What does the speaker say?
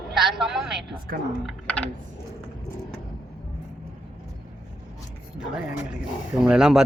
Tá, só um momento. இவங்களெல்லாம்.